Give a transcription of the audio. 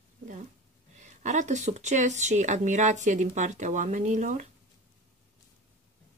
Da. Arată succes și admirație din partea oamenilor.